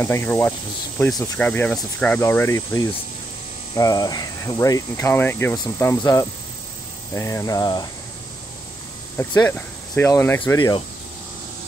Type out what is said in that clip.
Thank you for watching. Please subscribe if you haven't subscribed already. Please rate and comment. Give us some thumbs up. And that's it. See y'all in the next video.